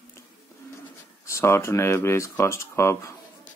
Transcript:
Short run average cost curve.